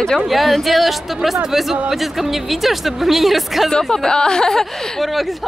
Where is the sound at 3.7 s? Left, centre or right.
Centre.